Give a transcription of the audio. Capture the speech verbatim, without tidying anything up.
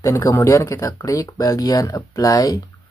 Dan kemudian kita klik bagian apply.